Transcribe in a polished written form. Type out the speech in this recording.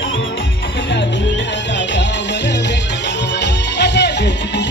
आपल्या जुन्या जागावर भेटना. आता.